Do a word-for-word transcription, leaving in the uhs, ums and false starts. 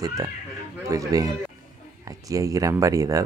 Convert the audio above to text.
Pues vean, aquí hay gran variedad.